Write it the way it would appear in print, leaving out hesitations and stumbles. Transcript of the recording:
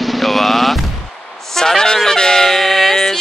今日はサヌールです。